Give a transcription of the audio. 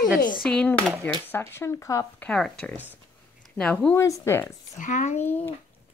The scene with your suction cup characters. Now, who is this? Tiny.